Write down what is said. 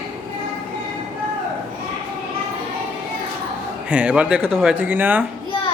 হ্যাঁ, এবার দেখো তো হয়েছে কি না।